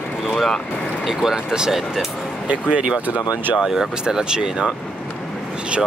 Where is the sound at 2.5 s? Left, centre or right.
Right.